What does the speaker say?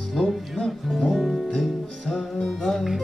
Словно мордой в салат.